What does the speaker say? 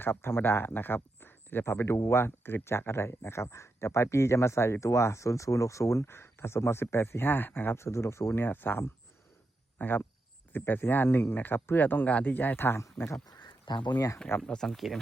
ครับธรรมดานะครับจะพาไปดูว่าเกิดจากอะไรนะครับเดี๋ยวปลายปีจะมาใส่ตัว 0060 ผสมกับ1845 นะครับ 0060 เนี่ย3นะครับ1845 1นะครับ เพื่อต้องการที่ย้ายทางนะครับ ทางพวกเนี้ยนะครับเราสังเกต